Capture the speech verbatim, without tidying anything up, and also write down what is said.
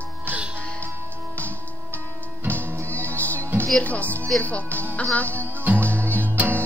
Beautiful, beautiful. Uh-huh.